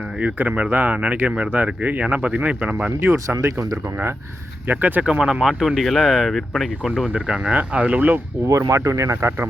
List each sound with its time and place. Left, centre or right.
0.2 s speech: right
3.2 s speech: right
4.6 s speech: right
5.0 s speech: centre
7.1 s speech: centre
7.5 s speech: right
8.4 s speech: right